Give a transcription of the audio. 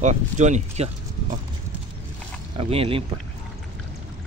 Ó, Johnny, aqui, ó. Ó. Aguinha limpa.